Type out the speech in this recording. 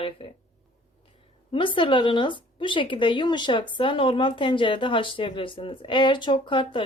Mısırlarınız bu şekilde yumuşaksa normal tencerede haşlayabilirsiniz. Eğer çok kart